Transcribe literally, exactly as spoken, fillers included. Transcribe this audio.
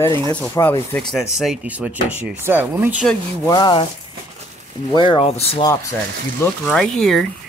Betting this will probably fix that safety switch issue. So let me show you why and where all the slop's at. If you look right here,